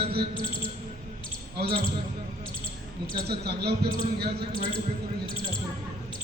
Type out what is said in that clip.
एक अवजार पण आहे. मग त्याचा चांगला उपयोग करून घ्यायचा की वाईट उपयोग करून घ्यायचा ते आपल्यावर.